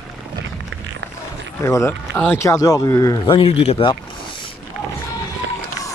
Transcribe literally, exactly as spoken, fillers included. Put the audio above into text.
Et voilà, à un quart d'heure du vingt minutes du départ.